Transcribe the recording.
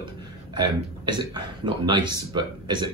Is it not nice, but is it